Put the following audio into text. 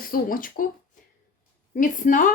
Сумочку. Міцна.